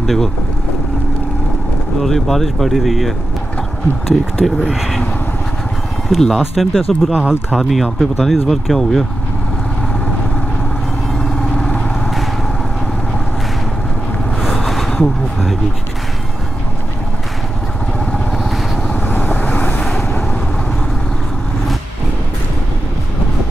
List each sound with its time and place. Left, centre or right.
0.0 s speech: centre
2.0 s speech: centre
4.7 s speech: centre
6.0 s speech: centre
7.1 s speech: right
7.5 s speech: centre
11.2 s vehicle: centre
14.5 s a sound: centre
18.3 s vehicle: centre
18.9 s vehicle: left
19.8 s vehicle: centre